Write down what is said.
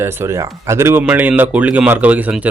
ಜಯಸೂರ್ಯ. ಹಗರಿಬೊಮ್ಮನಹಳ್ಳಿಯಿಂದ ಕೂಡ್ಲಿಗಿ ಮಾರ್ಗವಾಗಿ.